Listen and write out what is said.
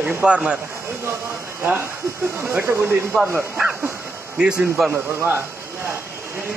Informer, வெட்டுக்குண்டு informer, news informer போதுமா?